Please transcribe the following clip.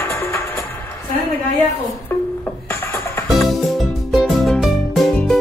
Sana nagaya ko.